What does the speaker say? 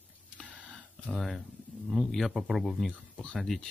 Ну, я попробую в них походить.